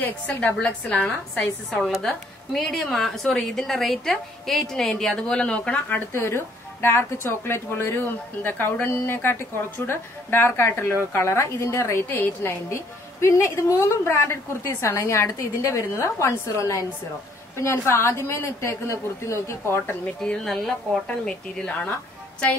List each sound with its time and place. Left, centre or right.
0.0 s a woman's voice: centre
6.1 s speech: left
20.4 s a woman's voice: centre